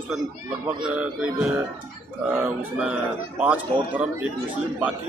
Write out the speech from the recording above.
उसमें लगभग करीब उसमें 5 बौद्ध धर्म, 1 मुस्लिम, बाकी।